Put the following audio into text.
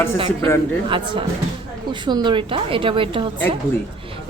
ব্র্যান্ডের। আচ্ছা, খুব সুন্দর এটা। এটা ওয়েটটা হচ্ছে 1 ভরি।